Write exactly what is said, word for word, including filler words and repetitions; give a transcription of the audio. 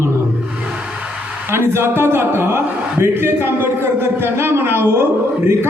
म्हणावं आणि जाता जाता भेटलेच आंबेडकर तर त्यांना म्हणावं, रिका.